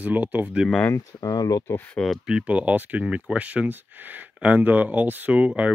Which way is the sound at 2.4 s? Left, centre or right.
Right.